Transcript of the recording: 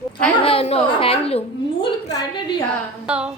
হ্যাঁ, no handloom. মূল criteria.